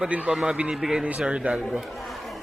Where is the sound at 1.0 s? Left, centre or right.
Right.